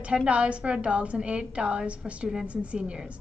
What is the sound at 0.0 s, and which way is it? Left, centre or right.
A woman's voice, right.